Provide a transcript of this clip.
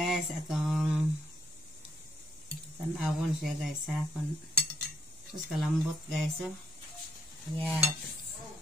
Guys, atong tan-awon siya guys ha. Kung sus kalambot guys oh. Yes.